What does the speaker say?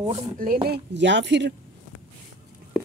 ले लें या फिर।